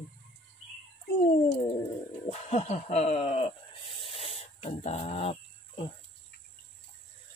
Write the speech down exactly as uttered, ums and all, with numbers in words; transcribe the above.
Uh, mantap. Uh.